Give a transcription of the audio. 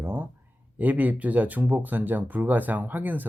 예비 입주자 중복 선정 불가사항 확인서.